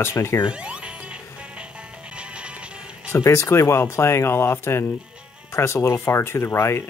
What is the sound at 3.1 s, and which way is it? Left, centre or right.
Speech, left.